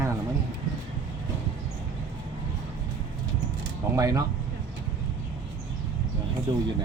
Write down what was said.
หรือมั้ง สองใบเนาะ เดี๋ยวให้ดูอยู่ไหน